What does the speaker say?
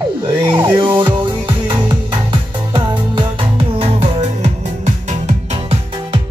Tình yêu đôi khi tàn nhẫn như vậy.